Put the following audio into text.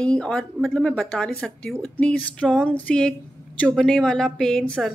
और मतलब मैं बता नहीं सकती हूँ, इतनी स्ट्रॉन्ग सी एक चुभने वाला पेन सर।